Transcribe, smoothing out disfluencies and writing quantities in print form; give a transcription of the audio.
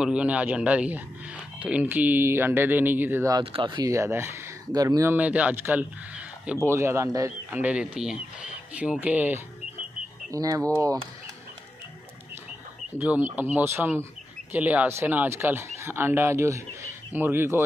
मुर्गियों ने आज अंडा दिया है, तो इनकी अंडे देने की तादाद काफ़ी ज़्यादा है। गर्मियों में तो आजकल ये बहुत ज़्यादा अंडे देती हैं, क्योंकि इन्हें वो जो मौसम के लिहाज से ना आजकल अंडा जो मुर्गी को।